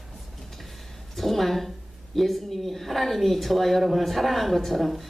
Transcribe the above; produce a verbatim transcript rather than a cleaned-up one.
정말 예수님이 하나님이 저와 여러분을 사랑한 것처럼.